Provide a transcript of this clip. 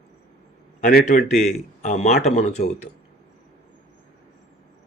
అనేటువంటి ఆ మాట మనం చదువుతాం.